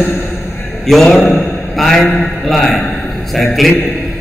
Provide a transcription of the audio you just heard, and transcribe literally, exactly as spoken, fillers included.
Your timeline. Saya klik.